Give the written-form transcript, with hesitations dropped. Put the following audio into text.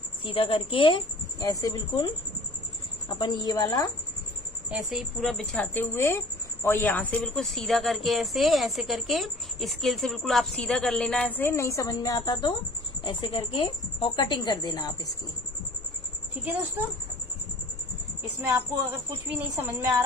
सीधा करके ऐसे बिल्कुल अपन ये वाला ऐसे ही पूरा बिछाते हुए और यहाँ से बिल्कुल सीधा करके ऐसे ऐसे करके स्केल से बिल्कुल आप सीधा कर लेना। ऐसे नहीं समझ में आता तो ऐसे करके और कटिंग कर देना आप इसकी। ठीक है दोस्तों, इसमें आपको अगर कुछ भी नहीं समझ में आ रहा।